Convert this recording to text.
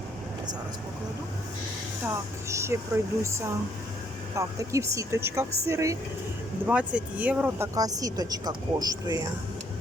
Зараз покладу. Так, ще пройдуся. Так, такі в сіточках сири. 20 євро така сіточка коштує.